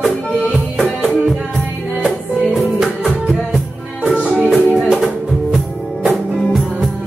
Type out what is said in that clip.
Umgeben, deine Sinne können schweben.